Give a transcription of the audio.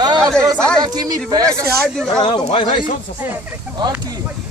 Vai, aqui me pega. Esse rádio. Não, vai, solta essa porra. Aqui.